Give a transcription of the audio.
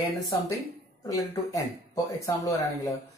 N is something related to n. ഇപ്പോൾ example പറയുകയാണെങ്കിൽ,